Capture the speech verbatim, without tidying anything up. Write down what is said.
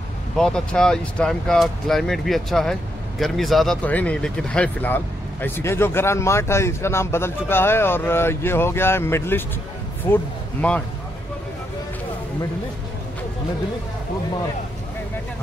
बहुत अच्छा इस टाइम का क्लाइमेट भी अच्छा है, गर्मी ज़्यादा तो है नहीं लेकिन है फ़िलहाल ऐसी। ये जो ग्रांड मार्ट है इसका नाम बदल चुका है और ये हो गया है Middle East food mart, Middle East Middle East food mart.